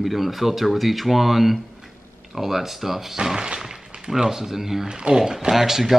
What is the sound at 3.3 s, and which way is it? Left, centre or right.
Speech, right.